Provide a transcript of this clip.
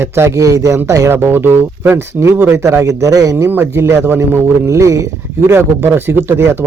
ಹೆಚ್ಚಾಗಿಯೇ ಇದೆ ಅಂತ ಹೇಳಬಹುದು. ಫ್ರೆಂಡ್ಸ್, ನೀವು ರೈತರಾಗಿದ್ದರೆ ನಿಮ್ಮ ಜಿಲ್ಲೆ ಅಥವಾ ನಿಮ್ಮ ಊರಿನಲ್ಲಿ ಯೂರಿಯಾ ಗೊಬ್ಬರ ಸಿಗುತ್ತದೆ ಅಥವಾ